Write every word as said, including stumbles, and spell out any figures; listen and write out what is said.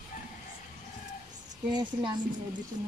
Tinesting namin to dito na.